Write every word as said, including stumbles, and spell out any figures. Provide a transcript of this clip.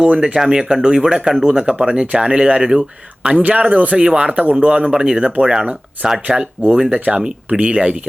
ഗോവിന്ദച്ചാമിയെ കണ്ടു, ഇവിടെ കണ്ടു എന്നൊക്കെ പറഞ്ഞ് ചാനലുകാരൊരു അഞ്ചാറ് ദിവസം ഈ വാർത്ത കൊണ്ടുപോകാമെന്നും പറഞ്ഞിരുന്നപ്പോഴാണ് സാക്ഷാൽ ഗോവിന്ദച്ചാമി പിടിയിലായിരിക്കുന്നത്.